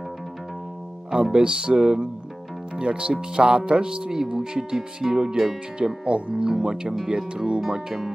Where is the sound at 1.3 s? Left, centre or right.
Right.